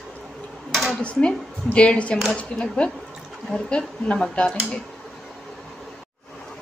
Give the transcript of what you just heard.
और इसमें 1.5 चम्मच के लगभग भरकर नमक डालेंगे।